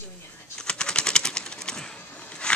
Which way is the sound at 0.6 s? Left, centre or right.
Centre.